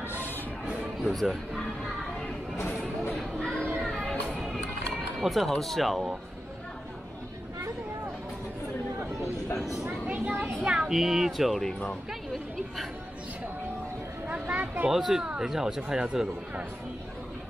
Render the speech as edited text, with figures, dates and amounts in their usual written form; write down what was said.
是不是？哦，这好小哦。1190哦。刚以为是190。我要去，等一下，我先看一下这个怎么开。